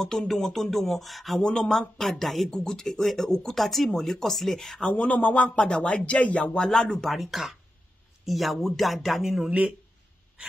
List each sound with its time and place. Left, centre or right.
0.0 s music: centre
0.3 s speech: centre
1.4 s music: centre
1.7 s speech: centre
2.5 s speech: centre
4.9 s speech: left
6.7 s speech: centre